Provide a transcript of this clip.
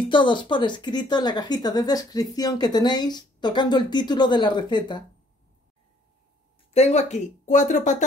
Y todos por escrito en la cajita de descripción que tenéis tocando el título de la receta. Tengo aquí 4 patatas.